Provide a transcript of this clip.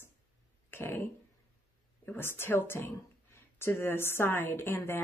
Okay, it was tilting to the side, and then